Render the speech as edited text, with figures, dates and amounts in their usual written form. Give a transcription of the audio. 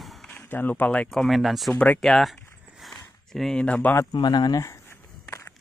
Jangan lupa like, komen, dan subrek ya. Sini indah banget pemandangannya.